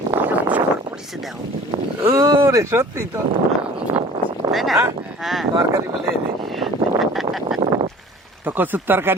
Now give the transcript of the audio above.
কিরকম সর পড়েছে দেখো। ওরে সত্যি তো, তাই না? হ্যাঁ। তরকারি বলে তো কচুর তরকারি।